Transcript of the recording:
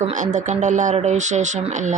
എന്തൊക്കെയുണ്ട് എല്ലാവരുടെ വിശേഷം?